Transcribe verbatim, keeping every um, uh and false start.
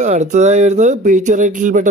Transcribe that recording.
അടുത്തതായി വരുന്നത് പീച്ച് റേറ്റിൽപ്പെട്ട.